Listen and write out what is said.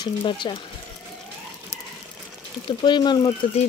বাটা। একটু পরিমাণ মতো দিয়ে।